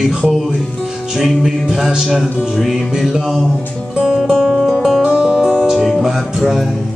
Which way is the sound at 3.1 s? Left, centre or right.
Centre.